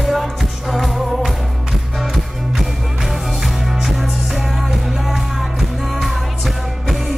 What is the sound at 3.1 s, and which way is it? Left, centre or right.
Music, centre.